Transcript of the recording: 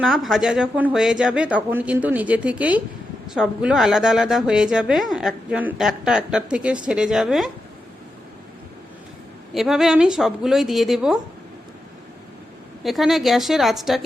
না, ভাজা যখন হয়ে যাবে তখন কিন্তু নিজে থেকেই সবগুলো আলাদা আলাদা হয়ে যাবে, একটা একটার থেকে ছেড়ে যাবে। এভাবে আমি সবগুলোই দিয়ে দেব। এখানে গ্যাসের আঁচটা।